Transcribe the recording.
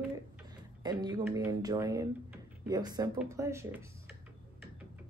And you're gonna be enjoying your simple pleasures.